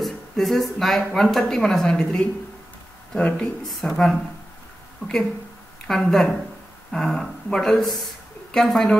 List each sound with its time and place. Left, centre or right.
0.0 s speech: centre
3.8 s speech: centre
5.9 s speech: centre